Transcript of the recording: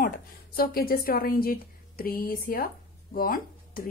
Order. So okay, just arrange it. 3 is here, gone. 3.